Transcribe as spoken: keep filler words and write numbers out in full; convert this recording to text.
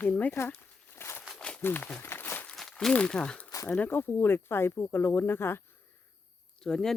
เห็นไหมคะ นี่ค่ะ นู่นค่ะ อันนั้นก็ภูเหล็กไฟภูกระโลนนะคะ สวนยา